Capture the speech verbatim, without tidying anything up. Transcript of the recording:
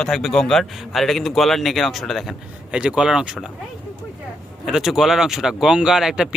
থাকবে গঙ্গার। আর এটা কিন্তু গলার নেকের অংশটা দেখেন, এই যে গলার অংশটা, এটা হচ্ছে গলার অংশটা গঙ্গার একটা।